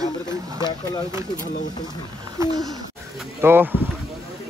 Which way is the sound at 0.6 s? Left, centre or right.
Centre.